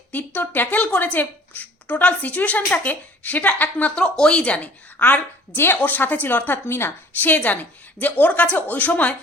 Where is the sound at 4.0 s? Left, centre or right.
Centre; by 7.3 s left.